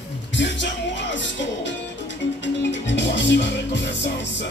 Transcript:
DJ Moasco, voici la reconnaissance.